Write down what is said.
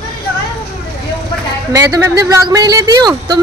मैं तुम्हें अपने ब्लॉग में नहीं लेती हूँ, तुम।